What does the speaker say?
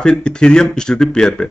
फिर Ethereum USDT pair पे।